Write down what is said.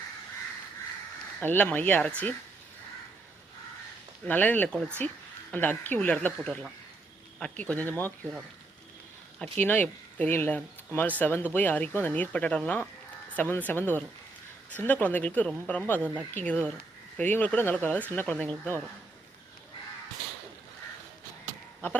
நல்லா மைய அரைச்சி நல்லெண்ணெயில் குழச்சி அந்த அக்கி உள்ள இடத்துல போட்டு வரலாம். அக்கி கொஞ்சம் கொஞ்சமாக க்யூர் ஆகும். அக்கினா தெரியல, அது மாதிரி செவந்து போய் அரிக்கும். அந்த நீர் பட்ட இடம்லாம் செவந்து செவந்து வரும். சின்ன குழந்தைங்களுக்கு ரொம்ப ரொம்ப அது அந்த அக்கிங்கிறது வரும். பெரியவங்களுக்கு கூட அந்த அளவுக்கு வராது, சின்ன குழந்தைங்களுக்கு தான் வரும். அப்புறம்.